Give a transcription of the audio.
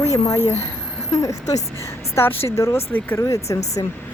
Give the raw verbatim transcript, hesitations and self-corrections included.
Має хтось старший, дорослий керує цим всім.